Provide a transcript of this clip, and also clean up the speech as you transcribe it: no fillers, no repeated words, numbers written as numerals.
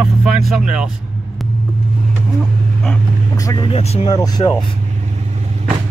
Off and find something else. Well, looks like we got some metal shelf.